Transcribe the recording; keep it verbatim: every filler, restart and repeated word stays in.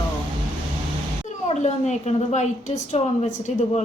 ഒരു model വന്നേക്കണത് white stone വെച്ചിട്ട് ഇതുപോലെ.